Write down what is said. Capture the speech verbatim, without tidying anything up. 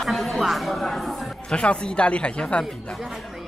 还不错啊。和上次意大利海鲜饭比呢？我觉得还可以。